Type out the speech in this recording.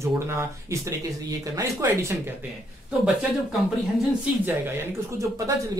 जोड़ना, इस तरीके से ये करना, इसको एडिशन कहते हैं। तो बच्चा जब कंप्रीहेंशन सीख जाएगा, यानी कि उसको जब पता चल